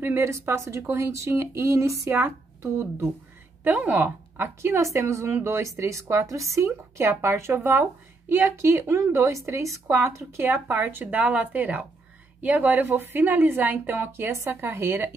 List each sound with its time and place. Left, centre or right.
0.2 s a woman's voice: right
3.8 s a woman's voice: right
4.6 s a woman's voice: right
7.5 s a woman's voice: right